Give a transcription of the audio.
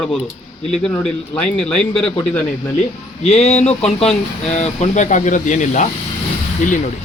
ಮಾಡ್ಬೋದು. ಇಲ್ಲಿದ್ರೆ ನೋಡಿ, ಲೈನ್ ಲೈನ್ ಬೇರೆ ಕೊಟ್ಟಿದ್ದಾನೆ. ಇದರಲ್ಲಿ ಏನು ಕೊಂಡ್ಬೇಕಾಗಿರೋದು ಏನಿಲ್ಲ. ಇಲ್ಲಿ ನೋಡಿ.